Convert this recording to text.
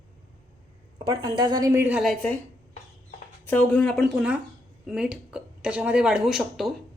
आपण अंदाजाने मीठ घालायचं आहे. चव घेऊन आपण पुन्हा मीठ त्याच्यामध्ये वाढवू शकतो.